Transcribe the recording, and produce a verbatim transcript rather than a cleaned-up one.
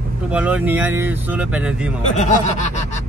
တူဘလောနီယာဒီဆိုလပနဒီမှာ။